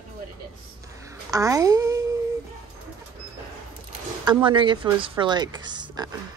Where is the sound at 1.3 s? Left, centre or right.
Centre.